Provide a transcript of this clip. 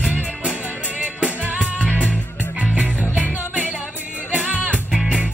Vuelvo a recordar, soñándome la vida.